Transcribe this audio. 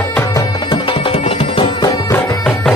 (no speech)